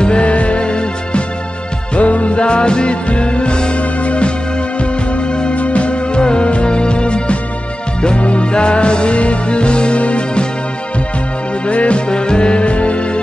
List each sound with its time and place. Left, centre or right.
0.0 s music: left
11.6 s music: left